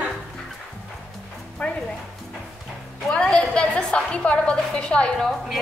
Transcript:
What are you doing? That's the sucky part about the fisheye, you know?